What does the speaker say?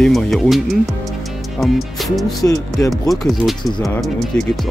Sehen wir hier unten am Fuße der Brücke sozusagen, und hier gibt es